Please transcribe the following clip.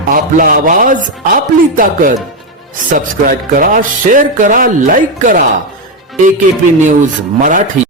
आपला आवाज, आपली ताकद. सबस्क्राईब करा, शेअर करा, लाईक करा. AKP news Marathi.